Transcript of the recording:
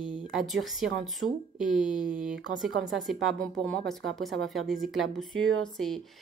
à durcir en dessous. Et quand c'est comme ça, c'est pas bon pour moi parce qu'après, ça va faire des éclaboussures. C'est.